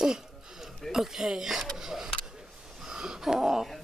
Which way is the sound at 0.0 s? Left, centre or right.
Centre.